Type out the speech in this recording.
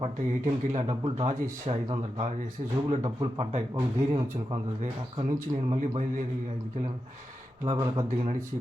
పడ్డాయి. ఏటీఎంకి వెళ్ళి ఆ డబ్బులు డ్రా చేసి 500 డ్రా చేసి జేబులో డబ్బులు పడ్డాయి. ఒక ధైర్యం వచ్చింది కొంత ధైర్యం. అక్కడి నుంచి నేను మళ్ళీ బయలుదేరి 5 కిలోమీటర్లు ఎలాగోలా కొద్దిగా నడిచి.